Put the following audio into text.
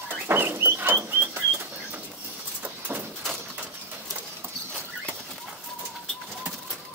(no speech)